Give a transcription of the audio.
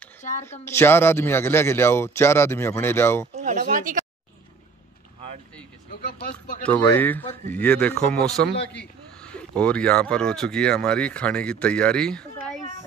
चार आदमी अगले के ले आओ, चार आदमी अपने ले आओ। तो भाई ये देखो मौसम, और यहाँ पर हो चुकी है हमारी खाने की तैयारी।